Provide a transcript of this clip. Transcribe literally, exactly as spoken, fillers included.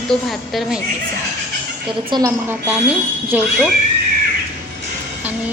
तो भात तर माहितीच आहे. तर चला मग आता आम्ही जेवतो आणि.